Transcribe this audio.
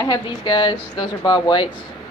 I have these guys. Those are bobwhites.